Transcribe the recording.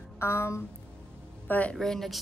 But right next